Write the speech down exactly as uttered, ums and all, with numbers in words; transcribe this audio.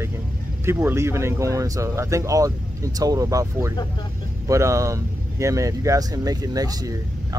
People were leaving and going, so I think all in total about forty. But um, yeah, man, if you guys can make it next year,